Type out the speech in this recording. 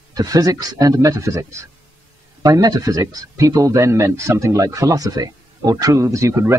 to physics and metaphysics. By metaphysics, people then meant something like philosophy, or truths you could